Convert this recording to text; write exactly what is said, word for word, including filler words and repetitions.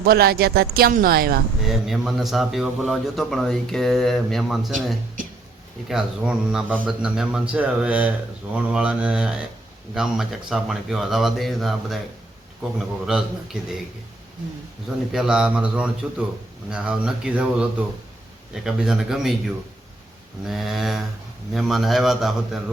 બોલાવા જતા કેમ ન આવ્યા? એ મહેમાનને ચા પીવા બોલાવવા જતો, પણ હવે એ કે મહેમાન છે ને, એ કે આ ઝોણના બાબતના મહેમાન છે, હવે ઝોણવાળાને ગામમાં ક્યાંક ચા પાણી પીવા જવા દે તો આ બધા કોકને કોક રસ નાખી દે કે. જો ને પહેલાં અમારે ઝોણ થયું હતું અને હાવ નક્કી જવું જ હતું, એકાબીજાને ગમી ગયું અને મહેમાન આવ્યા હતા હોતે.